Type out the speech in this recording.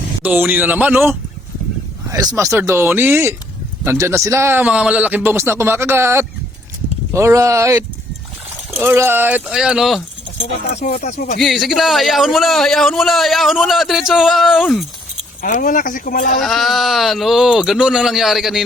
Donnie na naman, oh. Ayos, Master Donnie. Nandyan na sila, mga malalaking bangus na kumakagat. Alright. Alright. Ayan, oh. Taas mo pa, taas mo, taas mo pa. Sige, sige na. Iahon mo na, iahon mo na, iahon mo na. Diretso, ahon. Alam mo na kasi kumalawit na. Ano, ganun ang nangyari kanina.